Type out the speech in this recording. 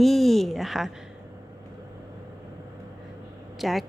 นี่นะคะ แจ็ค